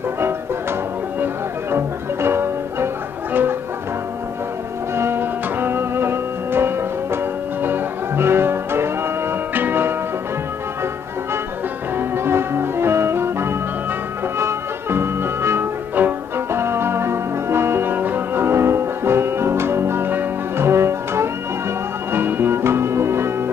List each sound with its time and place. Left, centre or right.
1.2 s music: right
4.9 s music: right
12.0 s music: right
16.0 s music: right
16.3 s music: right
20.6 s music: right
22.1 s music: right